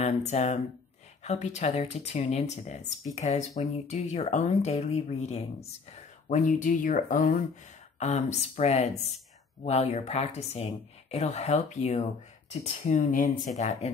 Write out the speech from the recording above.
And help each other to tune into this, because when you do your own daily readings, when you do your own spreads while you're practicing, it'll help you to tune into that.